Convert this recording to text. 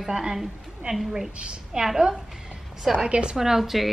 And reached out of. So I guess what I'll do